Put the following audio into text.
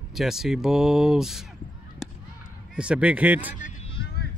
Jesse bowls. It's a big hit.